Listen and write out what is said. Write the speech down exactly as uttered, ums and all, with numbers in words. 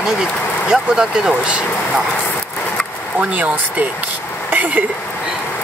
ネギ焼くだけで美味しいもんな。オニオンステーキ。